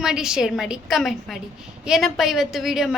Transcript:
ಮಾಡಿ, ಶೇರ್ ಮಾಡಿ, ಕಮೆಂಟ್ ಮಾಡಿ. ಏನಪ್ಪ ಇವತ್ತು ವಿಡಿಯೋ?